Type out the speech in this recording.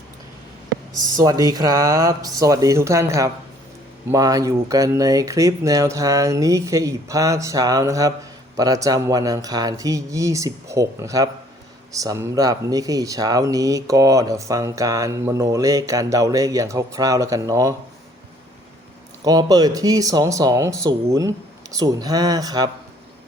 สวัสดีครับ สวัสดีทุกท่านครับ มาอยู่กันในคลิปแนวทางนิเคอิภาคเช้านะครับ ประจำวันอังคารที่ 26 นะครับสำหรับนิเคอิเช้านี้ก็เดี๋ยวฟังการมโนเลขการเดาเลขอย่างคร่าวๆแล้วกันเนาะก็เปิดที่ 22005 ครับ